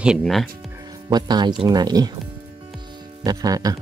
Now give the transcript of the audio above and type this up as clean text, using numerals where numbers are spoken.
เห็นนะ ว่าตายตรงไหน นะคะอ่ะ